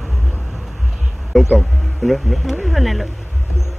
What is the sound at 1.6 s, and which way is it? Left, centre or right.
Speech, centre.